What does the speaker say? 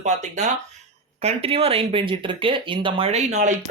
பாத்தீங்கன்னா கண்டினியூவா ரெயின் பெஞ்சிட்டு இருக்கு. இந்த மழை நாளை.